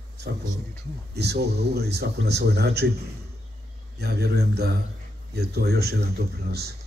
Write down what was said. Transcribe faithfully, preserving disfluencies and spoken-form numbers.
Svako iz svoga ugla i svako na svoj način. Ja vjerujem da je to još jedan doprinos.